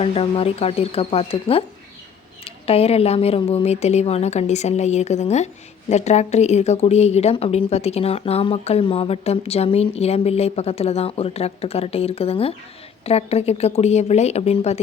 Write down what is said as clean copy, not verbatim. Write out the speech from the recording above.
பண்ணுற மாதிரி காட்டியிருக்க பார்த்துக்குங்க. டயர் எல்லாமே ரொம்பவுமே தெளிவான கண்டிஷனில் இருக்குதுங்க. இந்த டிராக்டர் இருக்கக்கூடிய இடம் அப்படின்னு பார்த்தீங்கன்னா நாமக்கல் மாவட்டம் ஜமீன் இளம்பிள்ளை பக்கத்தில் தான் ஒரு டிராக்டர் கரெக்டாக இருக்குதுங்க. டிராக்டர் கேட்கக்கூடிய விலை அப்படின்னு பார்த்தீங்கன்னா.